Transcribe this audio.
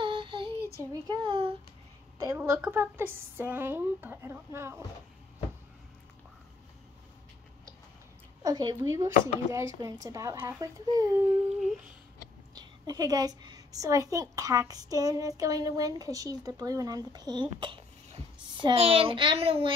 Here we go. They look about the same, but I don't know. Okay, we will see you guys when it's about halfway through. Okay, guys, so I think Caxton is going to win because she's the blue and I'm the pink. So, and I'm going to win.